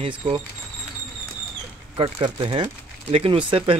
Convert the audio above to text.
इसको कट करते हैं, लेकिन उससे पहले।